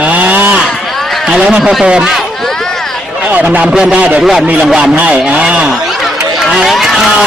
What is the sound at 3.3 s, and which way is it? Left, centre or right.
Speech, right.